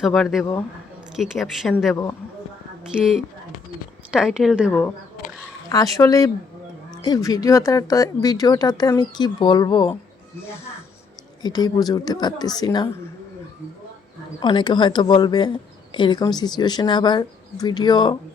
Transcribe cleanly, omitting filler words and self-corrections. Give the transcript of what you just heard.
Over দেব, কি caption দেব, কি title দেব। আসলে এই ভিডিওটাতে আমি কি বলবো এটাই বুঝে উঠতে পারতেছি না। অনেকে হয়তো বলবে এরকম সিচুয়েশনে আবার ভিডিও।